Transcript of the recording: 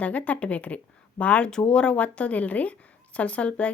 ತಟ್ಟಬೇಕು ರೀ. ಭಾಳ ಜೋರ ಒತ್ತೋದಿಲ್ಲ ರೀ, ಸ್ವಲ್ಪ ಸ್ವಲ್ಪ.